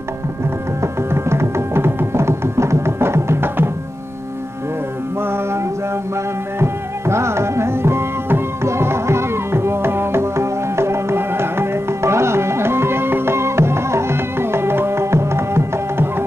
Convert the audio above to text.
ரோமாஞ்சமன.